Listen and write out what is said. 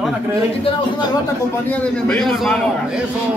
Y aquí tenemos una grata compañía de mi amigazo. Eso.